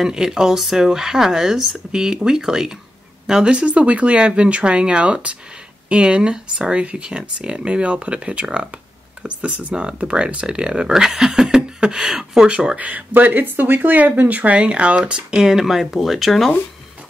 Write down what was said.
And it also has the weekly. Now this is the weekly I've been trying out in, sorry if you can't see it, maybe I'll put a picture up because this is not the brightest idea I've ever had, for sure. But it's the weekly I've been trying out in my bullet journal.